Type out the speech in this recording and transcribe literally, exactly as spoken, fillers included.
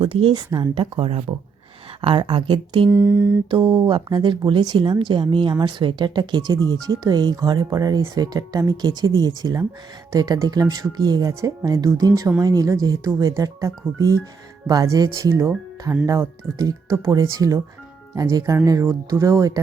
দিয়েই স্নানটা করাবো। আর আগের দিন তো আপনাদের বলেছিলাম যে আমি আমার সোয়েটারটা কেচে দিয়েছি, তো এই ঘরে পরার এই সোয়েটারটা আমি কেচে দিয়েছিলাম, তো এটা দেখলাম শুকিয়ে গেছে। মানে দুদিন সময় নিল, যেহেতু ওয়েদারটা খুবই বাজে ছিল, ঠান্ডা অতিরিক্ত পড়েছিল, যে কারণে রোদ্দুরেও এটা।